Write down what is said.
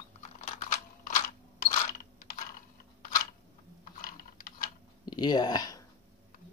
Yeah.